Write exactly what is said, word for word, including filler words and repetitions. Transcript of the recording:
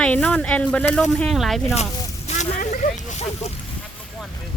ไม่นอนแอนเบิดเลยล่มแห้งหลายพี่น้อง มามา